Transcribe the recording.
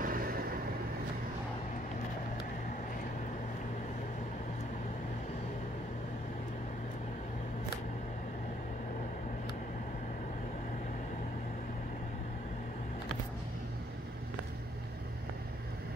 (no speech)